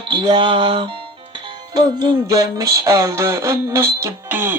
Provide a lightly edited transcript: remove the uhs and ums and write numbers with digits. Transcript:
Ya. Bugün görmüş olduğunuz gibi.